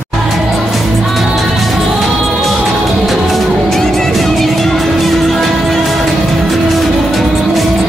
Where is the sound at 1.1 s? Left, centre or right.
Centre.